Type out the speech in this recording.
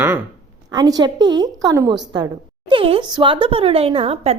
అని చెప్పి కనుమూస్తాడు. అయితే స్వార్థపరుడైన పెద్ద